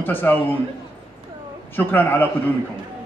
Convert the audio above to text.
متساوون. شكرا على قدومكم.